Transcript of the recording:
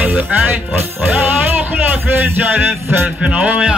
Hey, yeah, come on to enjoy themselves, you know.